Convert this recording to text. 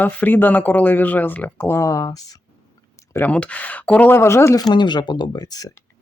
Фріда на королеві жезлів. Клас. Прямо от королева жезлів мені вже подобається.